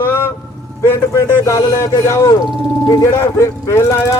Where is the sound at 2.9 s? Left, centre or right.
Left.